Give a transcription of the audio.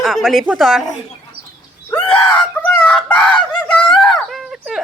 อ่ะมารีพูดต่อ